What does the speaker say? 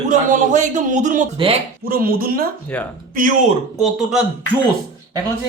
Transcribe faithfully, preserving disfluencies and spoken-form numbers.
পুরো মনে হয় একদম মধুর মতো। দেখ, পুরো মধুর না? Yeah. Pure, কতটা জোস। এখন হচ্ছে।